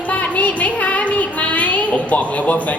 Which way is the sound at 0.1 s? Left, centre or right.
Left.